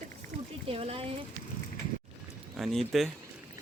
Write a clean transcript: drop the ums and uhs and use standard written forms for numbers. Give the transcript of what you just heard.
Scooty ठेवला आहे. आणि इथे.